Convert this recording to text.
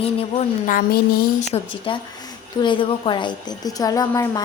নেব, নামিয়ে নিয়েই সবজিটা তুলে দেবো কড়াইতে। তো চলো আমার মা।